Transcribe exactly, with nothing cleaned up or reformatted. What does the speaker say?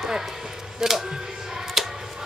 はい、どうぞ。